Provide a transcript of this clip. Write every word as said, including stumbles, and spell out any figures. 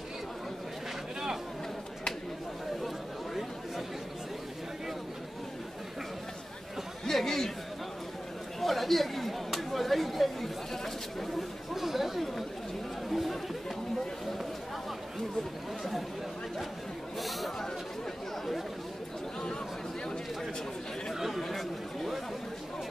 Diegui. Hola, Diegui. Hola ahí, Diegui. Hola, Diegui.